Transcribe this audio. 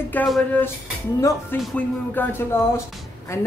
Go at us, not thinking we were going to last, and